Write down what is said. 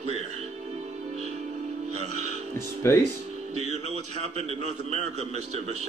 Clear. In space? Do you know what's happened in North America, Mr.